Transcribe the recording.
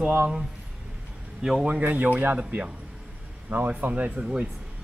装油温跟油压的表，然后会放在这个位置。